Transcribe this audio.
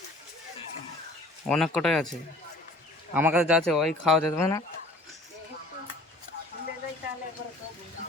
অনেক কটাই আছে আমার কাছে, যা আছে ওই খাওয়া যেতে না।